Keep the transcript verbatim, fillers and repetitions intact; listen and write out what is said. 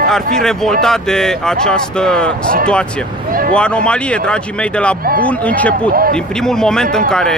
Ar fi revoltat de această situație. O anomalie, dragii mei, de la bun început, din primul moment în care